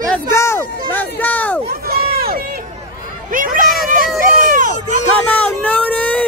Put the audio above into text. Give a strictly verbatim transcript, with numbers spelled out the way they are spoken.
Let's go. Let's go. Let's go. Be ready. Come on, Nudie.